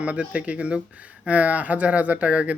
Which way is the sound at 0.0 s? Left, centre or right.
Right.